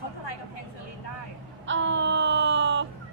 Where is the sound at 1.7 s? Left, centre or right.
Right.